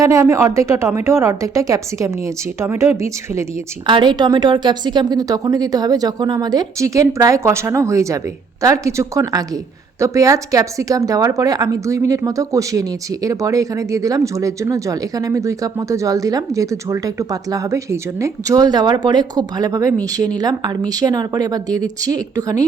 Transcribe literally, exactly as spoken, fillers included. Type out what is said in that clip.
এখানে আমি অর্ধেকটা টমেটো আর অর্ধেকটা ক্যাপসিকাম নিয়েছি, টমেটোর বীজ ফেলে দিয়েছি। আর এই টমেটো আর ক্যাপসিকাম কিন্তু তখনই দিতে হবে যখন আমাদের চিকেন প্রায় কষানো হয়ে যাবে, তার কিছুক্ষণ আগে। তো পেঁয়াজ ক্যাপসিকাম দেওয়ার পরে আমি দুই মিনিট মতো কষিয়ে নিয়েছি। এরপরে এখানে দিয়ে দিলাম ঝোলের জন্য জল। এখানে আমি দুই কাপ মতো জল দিলাম, যেহেতু ঝোলটা একটু পাতলা হবে সেই জন্যে। ঝোল দেওয়ার পরে খুব ভালোভাবে মিশিয়ে নিলাম। আর মিশিয়ে নেওয়ার পরে এবার দিয়ে দিচ্ছি একটুখানি।